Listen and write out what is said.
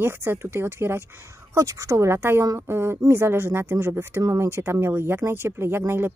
Nie chcę tutaj otwierać, choć pszczoły latają, mi zależy na tym, żeby w tym momencie tam miały jak najcieplej, jak najlepiej.